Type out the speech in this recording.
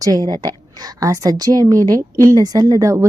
ಇರತ್ತೆ. ಆ ಸಜ್ಜೆಯ ಮೇಲೆ ಇಲ್ಲ ಸಲ್ಲದ.